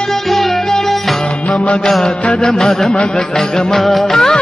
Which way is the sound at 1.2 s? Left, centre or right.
Left.